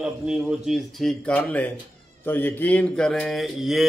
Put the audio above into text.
अपनी वो चीज़ ठीक कर लें तो यकीन करें ये।